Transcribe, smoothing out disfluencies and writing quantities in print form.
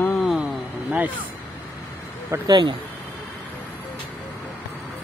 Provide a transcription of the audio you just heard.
Nice, పట్టుకో.